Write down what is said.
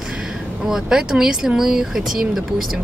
Вот, поэтому если мы хотим, допустим,